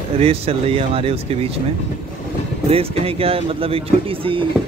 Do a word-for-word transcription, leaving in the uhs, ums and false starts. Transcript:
Race चल रही है हमारे उसके बीच में। रेस कहें क्या, मतलब एक छोटी सी।